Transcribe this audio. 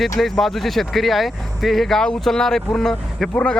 इथले बाजूचे शेतकरी आहे ते हे गाळ उचलणार आहे पूर्ण, हे पूर्ण.